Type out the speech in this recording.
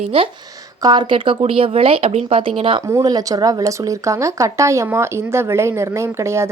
Car கேட்கக்கூடிய விலை அப்படின்னு பார்த்தீங்கன்னா 3 லட்ச ரூபா விலை சொல்லியிருக்காங்க. கட்டாயமாக இந்த விலை நிர்ணயம் கிடையாது.